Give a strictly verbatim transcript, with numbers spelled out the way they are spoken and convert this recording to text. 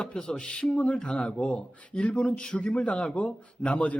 잡혀서 신문을 당하고 일부는 죽임을 당하고 나머지는